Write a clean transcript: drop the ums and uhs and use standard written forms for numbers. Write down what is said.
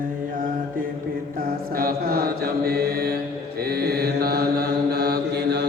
Ñātipitā sakhā ca me, petānaṃ dakkhiṇaṃ